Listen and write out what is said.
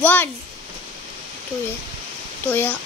1 तो ये।